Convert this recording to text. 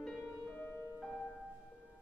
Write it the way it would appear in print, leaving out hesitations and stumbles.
(no speech)